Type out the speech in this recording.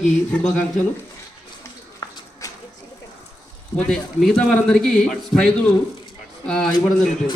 శుభాకాంక్షలు. పోతే మిగతా వారందరికీ ప్రైజులు ఇవ్వడం జరుగుతుంది.